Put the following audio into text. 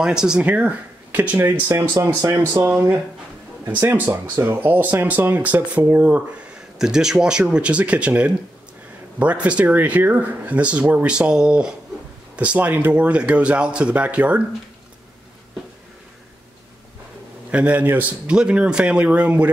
Appliances in here, KitchenAid, Samsung, Samsung, and Samsung. So all Samsung except for the dishwasher, which is a KitchenAid. Breakfast area here, and this is where we saw the sliding door that goes out to the backyard. And then, you know, living room, family room, whatever.